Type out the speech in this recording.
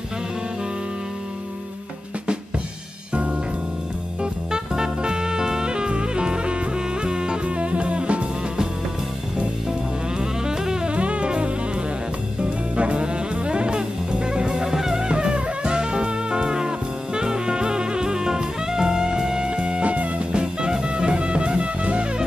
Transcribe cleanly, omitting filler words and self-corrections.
(no speech)